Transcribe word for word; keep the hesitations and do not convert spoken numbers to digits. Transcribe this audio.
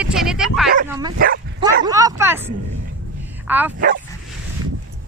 Jenny den Ball genommen. Aufpassen! Aufpassen!